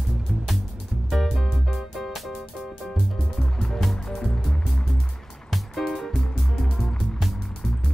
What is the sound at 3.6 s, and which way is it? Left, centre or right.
Music, centre.